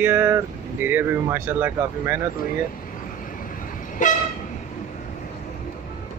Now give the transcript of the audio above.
Interior भी माशाल्लाह काफ़ी मेहनत हुई है।